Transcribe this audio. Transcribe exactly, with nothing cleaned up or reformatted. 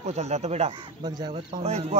को चल जाता बेटा। भग जाएगा। ओए इसको।